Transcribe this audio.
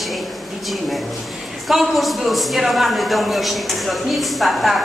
Widzimy. Konkurs był skierowany do miłośników lotnictwa, tak.